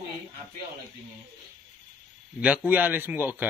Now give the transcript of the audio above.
Kuwi apik kok lightinge. Lah kuwi alismu kok.